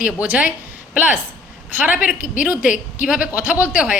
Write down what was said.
দিয়ে বোঝায়, প্লাস খারাপের বিরুদ্ধে কিভাবে কথা বলতে হয়।